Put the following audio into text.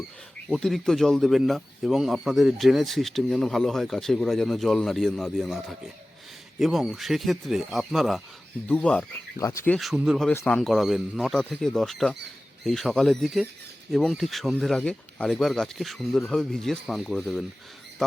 অতিরিক্ত জল দেবেন না এবং আপনাদের ড্রেনেজ সিস্টেম যেন ভালো হয়, গাছের গোড়ায় যেন জল নাড়িয়ে না দিয়ে না থাকে। এবং সেক্ষেত্রে আপনারা দুবার গাছকে সুন্দরভাবে স্নান করাবেন, 9টা থেকে 10টা এই সকালের দিকে, এবং ঠিক সন্ধ্যের আগে আরেকবার গাছকে সুন্দরভাবে ভিজিয়ে স্নান করে দেবেন।